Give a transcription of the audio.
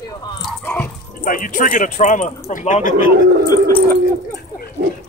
Like you triggered a trauma from long ago.